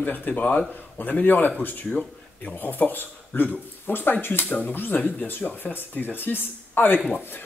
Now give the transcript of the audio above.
Vertébrale, on améliore la posture et on renforce le dos. Donc spine twist, donc je vous invite bien sûr à faire cet exercice avec moi.